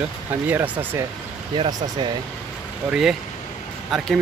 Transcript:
हम ये रास्ता से आए और ये आरके।